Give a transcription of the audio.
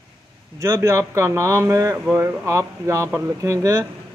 जो भी आपका नाम है वो आप यहाँ पर लिखेंगे।